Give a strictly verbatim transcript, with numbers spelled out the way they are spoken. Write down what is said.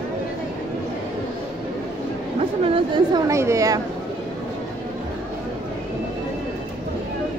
Más o menos dense una idea.